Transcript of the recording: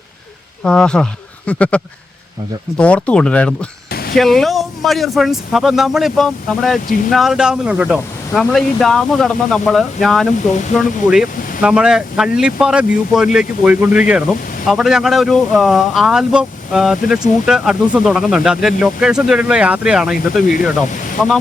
ആഹാ, തോർത്ത് കൊണ്ടുവരായിരുന്നു. Hello my dear friends, അപ്പം നമ്മളിപ്പം നമ്മുടെ ചിന്നാർ ഡാമിലുണ്ട് കേട്ടോ. നമ്മൾ ഈ ഡാം കടന്ന് നമ്മൾ ഞാനും ടോംസണും കൂടി നമ്മുടെ കള്ളിപ്പാറ വ്യൂ പോയിന്റിലേക്ക് പോയിക്കൊണ്ടിരിക്കുകയായിരുന്നു. അവിടെ ഞങ്ങളുടെ ഒരു ആൽബം ത്തിന്റെ ഷൂട്ട് അടുത്ത ദിവസം തുടങ്ങുന്നുണ്ട്. അതിന്റെ ലൊക്കേഷൻ തേടിയുള്ള യാത്രയാണ് ഇന്നത്തെ വീഡിയോ കേട്ടോ. അപ്പം.